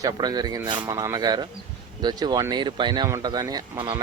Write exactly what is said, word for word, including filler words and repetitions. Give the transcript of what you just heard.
చెప్పడం జరిగింది మా నాన్నగారు. ఇది వచ్చి వన్ ఇయర్ పైనే ఉంటుందని మా నాన్న.